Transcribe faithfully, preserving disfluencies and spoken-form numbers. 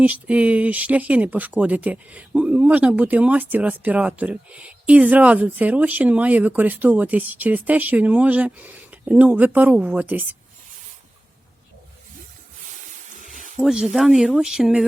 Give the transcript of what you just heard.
Шляхи не пошкодити. Можна бути в масці, в респіраторі. І зразу цей розчин має використовуватись через те, що він може, ну, випаровуватись. Отже, даний розчин ми